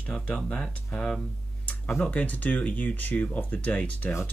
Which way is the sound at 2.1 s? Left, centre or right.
Left.